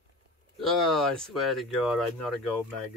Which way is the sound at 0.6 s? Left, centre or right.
Centre.